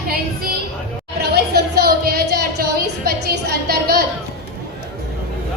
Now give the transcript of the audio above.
Hansie પ્રવેશોત્સવ 2024-25 અંતર્ગત.